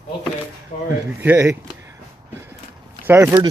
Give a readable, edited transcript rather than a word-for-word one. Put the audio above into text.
Okay, all right. Okay. Sorry for